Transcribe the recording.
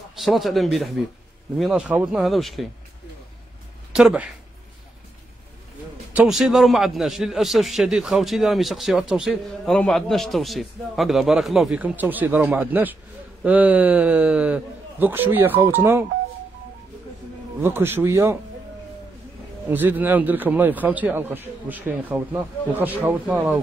صلاة على النبي الحبيب. ال ménage خاوتنا هذا واش كاين، تربح. التوصيل راه ما عندناش للأسف الشديد خاوتي، اللي راهم يسقسيو على التوصيل راه ما عندناش التوصيل هكذا، بارك الله فيكم. التوصيل راه ما عندناش. دوك شوية خاوتنا، دوك شوية نزيد نعاود ندير لكم live خاوتي على القش واش كاين خاوتنا. القش خاوتنا راه.